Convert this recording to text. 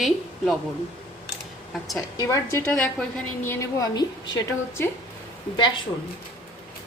এই লবণ। আচ্ছা, এবার যেটা দেখো এখানে নিয়ে নেব আমি, সেটা হচ্ছে বেসন।